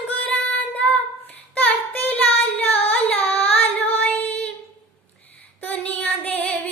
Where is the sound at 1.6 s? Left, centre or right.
Left.